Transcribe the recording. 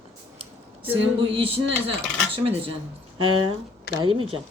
Senin bu işini sen akşam edeceksin. He, daha yemeyeceğim.